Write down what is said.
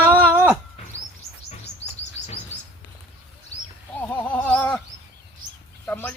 આવો આવો. ઓહો, તમને.